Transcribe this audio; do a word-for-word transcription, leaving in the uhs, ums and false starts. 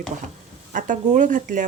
पहा, आता गूळ घातल्या.